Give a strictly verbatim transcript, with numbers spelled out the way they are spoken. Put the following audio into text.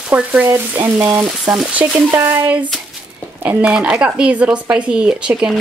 Pork ribs and then some chicken thighs. And then I got these little spicy chicken